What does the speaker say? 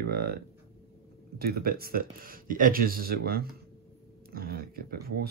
Do the bits that, the edges as it were. Get a bit of water.